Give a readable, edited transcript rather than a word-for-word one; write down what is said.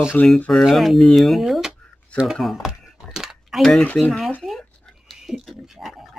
Hopefully for a Mew. So come on. Anything? Can I open it?